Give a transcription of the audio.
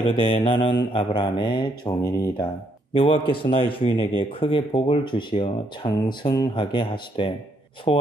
이르되 나는 아브라함의 종이니이다. 여호와께서 나의 주인에게 크게 복을 주시어 창성하게 하시되 소와